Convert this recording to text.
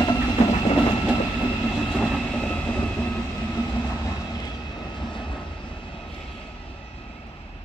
(no speech)